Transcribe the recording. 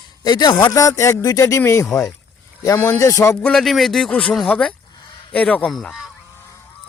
এটা হঠাৎ এক দুইটা ডিমেই হয়, এমন যে সবগুলো ডিমে দুই কুসুম হবে এরকম না।